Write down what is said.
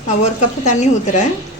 நான் ஒரு கப்பு தண்ணி ஊற்றுறேன்.